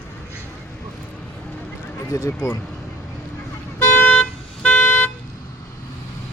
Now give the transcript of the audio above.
এই যে রিপন।